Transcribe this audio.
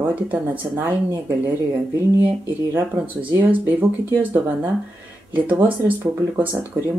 Parodyta Nacionalinėje galerijoje Vilniuje ir yra Prancūzijos bei Vokietijos dovana Lietuvos Respublikos atkūrimo.